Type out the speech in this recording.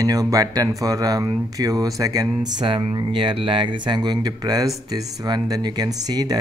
Menu button for few seconds here like this. I'm going to press this one, then you can see that.